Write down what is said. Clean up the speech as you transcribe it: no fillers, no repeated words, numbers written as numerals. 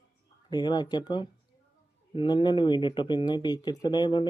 Clear ആക്കിയപ്പോൾ ഇന്ന് തന്നെയാണ് video ഇട്ടത്. അപ്പോൾ ഇന്ന് ടീച്ചേഴ്സ് ഡേ ആയതുകൊണ്ട്.